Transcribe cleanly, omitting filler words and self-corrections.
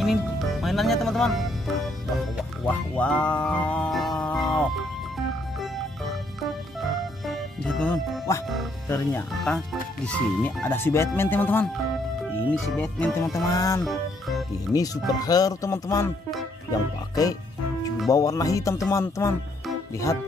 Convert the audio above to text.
Ini mainannya teman-teman. Wah, wah, wah, wow. Lihat teman-teman. Wah, ternyata di sini ada si Batman teman-teman. Ini si Batman teman-teman. Ini superhero teman-teman, yang pakai jubah warna hitam teman-teman. Lihat.